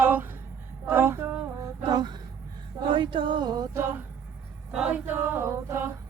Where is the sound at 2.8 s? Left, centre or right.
Right.